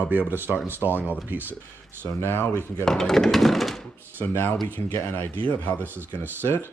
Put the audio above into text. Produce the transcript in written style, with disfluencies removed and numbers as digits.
I'll be able to start installing all the pieces. So now we can get an idea. Oops. So now we can get an idea of how this is going to sit.